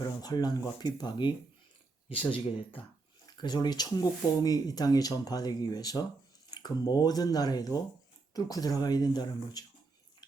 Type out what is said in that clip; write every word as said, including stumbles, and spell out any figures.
그런 환난과 핍박이 있어지게 됐다. 그래서 우리 천국 복음이 이 땅에 전파되기 위해서 그 모든 나라에도 뚫고 들어가야 된다는 거죠.